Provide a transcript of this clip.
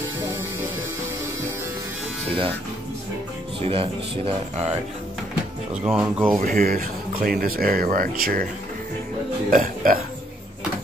See that? See that? See that? All right. So let's go on and go over here, clean this area right here.